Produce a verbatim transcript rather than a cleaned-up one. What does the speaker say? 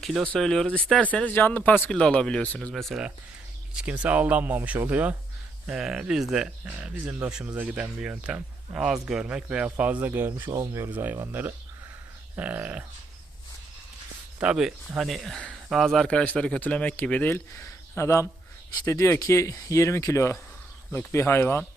Kilo söylüyoruz. İsterseniz canlı paskül de alabiliyorsunuz mesela. Hiç kimse aldanmamış oluyor. Ee, biz de e, bizim de hoşumuza giden bir yöntem. Az görmek veya fazla görmüş olmuyoruz hayvanları. Ee, tabi hani bazı arkadaşları kötülemek gibi değil. Adam işte diyor ki yirmi kiloluk bir hayvan.